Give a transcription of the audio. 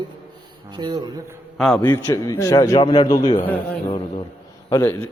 Şeyler olacak. Ha büyük camiler doluyor. Evet, doğru. Öyle.